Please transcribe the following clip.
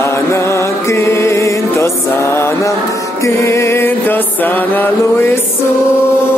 Kint Osana, Kint Osana lui Iisus.